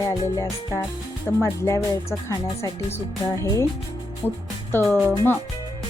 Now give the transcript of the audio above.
आलेले असतात, तर मधल्या वेळचं खाण्यासाठी सुद्धा हे उत्तम.